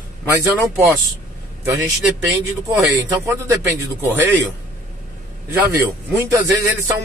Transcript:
Mas eu não posso. Então a gente depende do correio. Então quando depende do correio, já viu, muitas vezes eles são